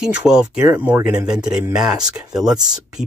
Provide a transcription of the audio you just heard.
In 1912, Garrett Morgan invented a mask that lets people